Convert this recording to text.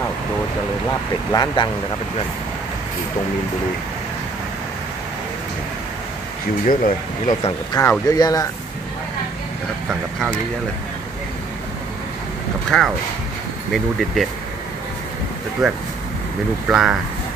โจเจริญลาบเป็ดร้านดังนะครับเพื่อนๆอยู่ตรงมีนบุรี คิวเยอะเลยนี่เราสั่งกับข้าวเยอะแยะแล้ว นะครับสั่งกับข้าวเยอะแยะเลย กับข้าว เมนูเด็ดๆเพื่อนๆเมนูปลา